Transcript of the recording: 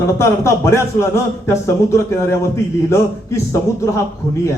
रडता रडता बऱ्याच वेळानं त्या समुद्र किनाऱ्यावरती लिहिलं की समुद्र हा खुनी आहे.